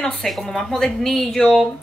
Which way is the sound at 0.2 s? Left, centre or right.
Centre.